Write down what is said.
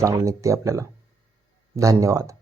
चांगलं निघते आपल्याला. धन्यवाद.